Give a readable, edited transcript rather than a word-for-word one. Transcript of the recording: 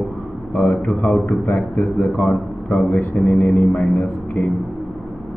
To how to practice the chord progression in any minor scale.